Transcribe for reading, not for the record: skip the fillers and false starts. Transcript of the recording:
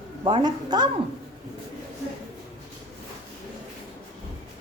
வணக்கம்.